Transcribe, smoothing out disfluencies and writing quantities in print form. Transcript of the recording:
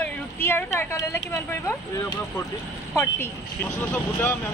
ৰুটি আৰু তাৰকা ল'লে কিমান পৰিব? এই আপোনাৰ 40। 40। মছলা চব গোটা।